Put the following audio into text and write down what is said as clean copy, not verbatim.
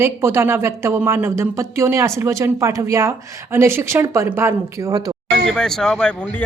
દરેક પોતાના વક્તવ્યમાં નવદંપતીઓને આશીર્વચન પાઠવ્યા અને શિક્ષણ પર ભાર મૂક્યો હતો. મોહનજીભાઈ સવાભાઈ ભુંડિયા.